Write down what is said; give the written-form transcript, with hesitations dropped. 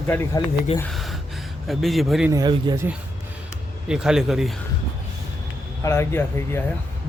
ગાડી ખાલી થઈ ગઈ, બીજી ભરીને આવી ગયા છે, એ ખાલી કરી. 11:30 થઈ ગયા છે.